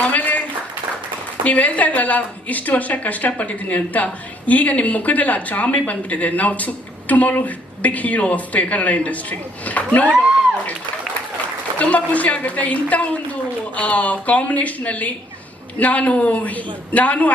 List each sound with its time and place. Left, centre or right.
0.0 s a sound: left
1.5 s a woman's voice: left
11.8 s a woman's voice: left